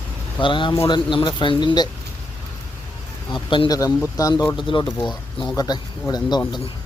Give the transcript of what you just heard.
പറയാൻ മോഡൻ നമ്മുടെ ഫ്രണ്ടിന്റെ അപ്പന്റെ റംബുട്ടാൻ തോട്ടത്തിലോട്ട് പോവാം. നോക്കട്ടെ ഇവിടെ എന്തോ ഉണ്ടെന്ന്.